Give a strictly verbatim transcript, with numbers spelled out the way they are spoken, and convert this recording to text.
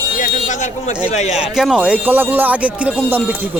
বাজার কমে কি ভাই? কেন এই কলাগুলো আগে কিরকম দাম বিক্রি করতেন?